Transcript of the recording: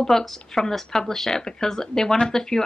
Books from this publisher because they're one of the few